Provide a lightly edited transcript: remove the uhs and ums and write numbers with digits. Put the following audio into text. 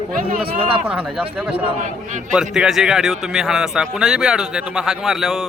कोण नसलं तर आपण हाणायचे, असल्या कशाला हाणायचं? प्रत्येकाची गाडीवर तुम्ही हाणत असता, कुणाची बी गाडीच नाही, तुम्हाला हाक मारल्यावर.